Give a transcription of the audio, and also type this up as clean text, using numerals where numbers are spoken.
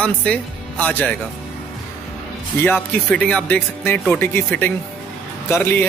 से आ जाएगा। ये आपकी फिटिंग आप देख सकते हैं, टोटी की फिटिंग कर ली है।